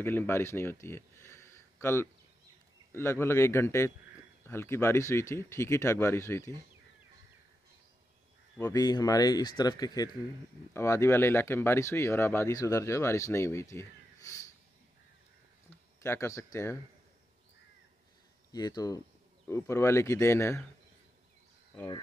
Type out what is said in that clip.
में बारिश नहीं होती है। कल लगभग 1 घंटे हल्की बारिश हुई थी, ठीक ही ठाक बारिश हुई थी। वो भी हमारे इस तरफ के खेत में, आबादी वाले इलाके में बारिश हुई और आबादी से उधर जो है बारिश नहीं हुई थी। क्या कर सकते हैं, ये तो ऊपर वाले की देन है। और।